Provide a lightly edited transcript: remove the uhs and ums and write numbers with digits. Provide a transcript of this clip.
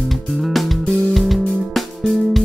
(no speech)